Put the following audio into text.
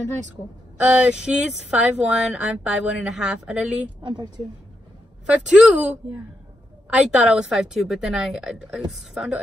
In high school. She's 5'1", I'm 5'1 and a half. Areli? I'm 5'2". 5'2"? Yeah. I thought I was 5'2", but then I found out.